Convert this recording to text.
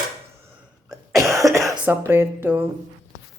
Separate.